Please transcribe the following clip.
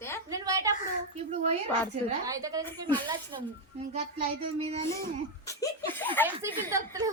నేను పోయేటప్పుడు ఇప్పుడు పోయి అయితే దగ్గరికి మళ్ళీ వచ్చినాము. గట్ల అవుతుంది మీదనే. ఏం సీట్లు దొరుకుతలేవు.